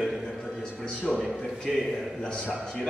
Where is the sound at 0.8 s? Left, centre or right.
Centre.